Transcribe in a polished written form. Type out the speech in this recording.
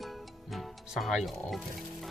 上下游 OK。